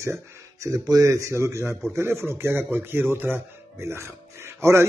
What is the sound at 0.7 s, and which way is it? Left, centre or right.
A man's voice, right.